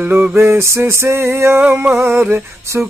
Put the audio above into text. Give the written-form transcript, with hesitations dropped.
ভালোবেসে সে আমার।